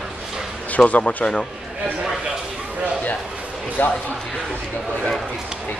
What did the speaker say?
Shows how much I know. Yeah. He got if you just go to double.